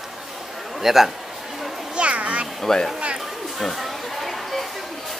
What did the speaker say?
Kelihatan? Ya. Coba ya.